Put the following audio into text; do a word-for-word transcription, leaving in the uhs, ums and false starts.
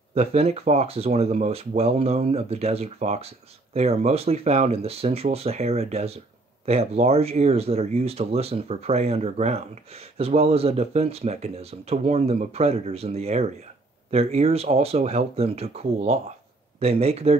The fennec fox is one of the most well-known of the desert foxes. They are mostly found in the central Sahara Desert. They have large ears that are used to listen for prey underground, as well as a defense mechanism to warn them of predators in the area. Their ears also help them to cool off. They make their